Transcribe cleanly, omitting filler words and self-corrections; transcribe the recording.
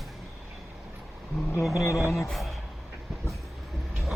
Добрий ранок.